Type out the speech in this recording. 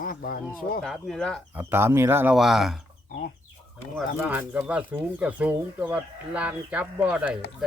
บานโซ่ ตามนี่ละ เอาตามนี้ละเราว่า อ๋อ งวดว่าหันก็ว่าสูงก็สูง แต่ว่าล่างจับบ่ได้